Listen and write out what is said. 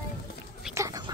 We got a